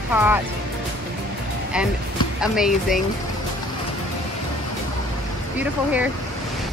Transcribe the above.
Hot and amazing. Beautiful here.